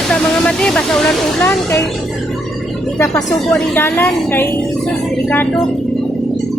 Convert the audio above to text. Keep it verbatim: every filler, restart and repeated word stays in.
Sa mga madi, basta ulan-ulan kay di ta pasubo aning dalan kay sus, delikado.